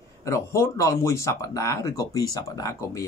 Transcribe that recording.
រហូតដល់មួយសប្តាហ៍ឬក៏2សប្តាហ៍ក៏មាន។